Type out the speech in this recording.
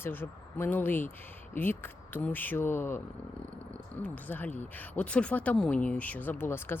Це вже минулий вік, тому що, ну, взагалі, от сульфат амонію, що забула сказати.